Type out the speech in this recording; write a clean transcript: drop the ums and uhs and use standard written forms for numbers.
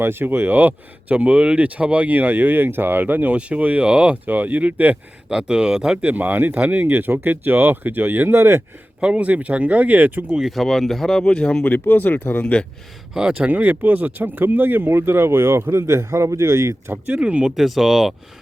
마시고요. 저 멀리 차박이나 여행 잘 다녀오시고요. 저 이럴 때 따뜻할 때 많이 다니는 게 좋겠죠. 그죠? 옛날에 팔봉선생님이 장가계 중국에 가봤는데 할아버지 한 분이 버스를 타는데 장가계 버스 참 겁나게 몰더라고요. 그런데 할아버지가 이 잡지를 못해서